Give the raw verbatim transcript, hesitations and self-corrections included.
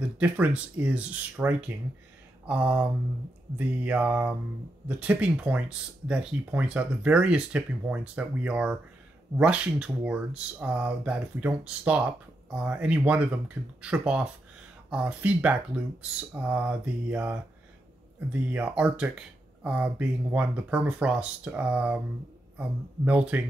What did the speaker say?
The difference is striking. Um, the, um, the tipping points that he points out, the various tipping points that we are rushing towards, uh, that if we don't stop, uh, any one of them could trip off uh, feedback loops, uh, the, uh, the uh, Arctic uh, being one, the permafrost um, um, melting.